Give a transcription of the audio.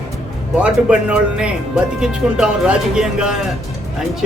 పాటుపడిన వాళ్ళని బతికించుకుంటాం రాజకీయంగా అని.